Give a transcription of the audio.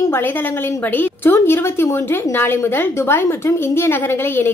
வலைதளங்களின்படி June 23 நாளை முதல் Dubai மற்றும் இந்திய நகரங்களை.